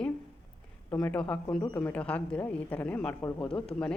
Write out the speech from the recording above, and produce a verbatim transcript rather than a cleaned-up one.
Tomato ಹಾಕ್ಕೊಂಡು tomato ಹಾಕ್ದಿರ ಈ ಥರನೇ ಮಾಡ್ಕೊಳ್ಬೋದು. ತುಂಬಾ.